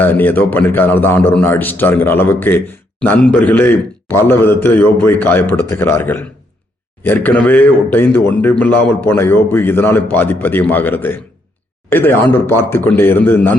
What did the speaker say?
நீ ஏதோ பண்ணிருக்க, அதனால தான் ஆண்டவர் உன்னை அடிச்சிட்டாருங்கிற அளவுக்கு நண்பர்களே பல விதத்தில் யோபுவை காயப்படுத்துகிறார்கள். ஏற்கனவே உடைந்து ஒன்றுமில்லாமல் போன யோபு இதனாலே பாதிப்பு அதிகமாகிறது. இதை ஆண்டவர் பார்த்து கொண்டே இருந்து.